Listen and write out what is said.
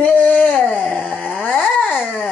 Yeah.